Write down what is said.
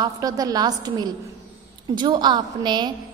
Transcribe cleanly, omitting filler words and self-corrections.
After the last meal, जो आपने।